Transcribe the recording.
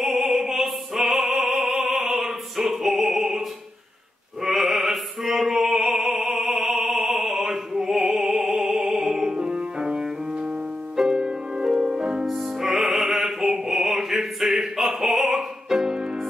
Любо серцю тут без краю. Серед убогих цих хаток.